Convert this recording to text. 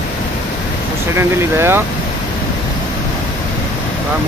Se rende l'idea.